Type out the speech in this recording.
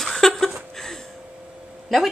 No, it